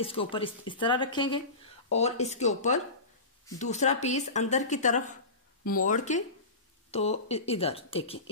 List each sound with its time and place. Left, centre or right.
0.0 s speech: centre